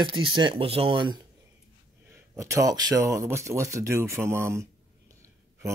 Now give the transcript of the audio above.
50 Cent was on a talk show. What's the dude from